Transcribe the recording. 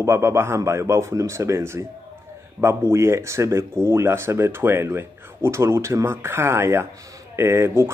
Baba abahambayo bayofuna imisebenzi, babuye sebegula, sebethwelwe. Uthola ukuthi emakhaya.